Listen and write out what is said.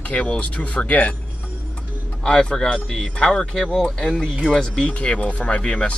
Cables to forget. I forgot the power cable and the USB cable for my VMS.